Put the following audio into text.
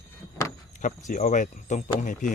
ครับสิเอาไว้ตรงๆให้พี่